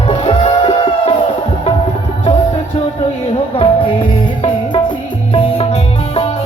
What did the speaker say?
ছোট ছোট ইহগণকে এনেছি।